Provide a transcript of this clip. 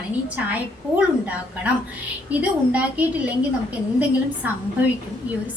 ഇനി ചായ എപ്പോൾ ഉണ്ടാക്കണം, ഇത് ഉണ്ടാക്കിയിട്ടില്ലെങ്കിൽ നമുക്ക് എന്തെങ്കിലും സംഭവിക്കും ഈ ഒരു.